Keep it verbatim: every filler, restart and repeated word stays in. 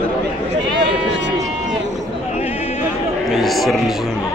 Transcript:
يسر الجميع.